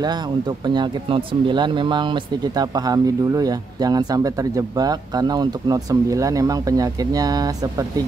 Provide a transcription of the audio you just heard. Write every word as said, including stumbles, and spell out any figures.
Untuk penyakit Note sembilan memang mesti kita pahami dulu ya, jangan sampai terjebak, karena untuk Note sembilan memang penyakitnya seperti